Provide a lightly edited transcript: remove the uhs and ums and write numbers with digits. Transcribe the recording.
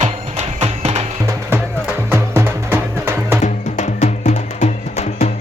(no speech)